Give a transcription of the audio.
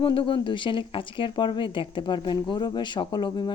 বন্ধুগণ, দুই শালিক আজকের পর্বে দেখতে পারবেন গৌরবের সকল অভিমান।